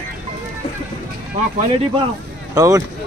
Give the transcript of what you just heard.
पहा, क्वालिटी पहा. राहुल.